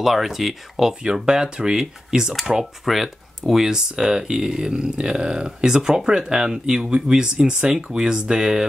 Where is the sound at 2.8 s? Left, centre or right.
Centre.